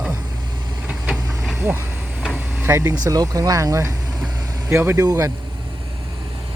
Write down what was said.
โอ้ ใครดึง slope ข้างล่างวะ เดี๋ยวไปดูกัน